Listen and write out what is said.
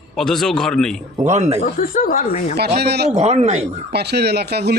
অথচ ঘর নেই। ঘর নাই। অথচ ঘর নাই। অথচ ঘর নাই। পাশের এলাকাগুলি।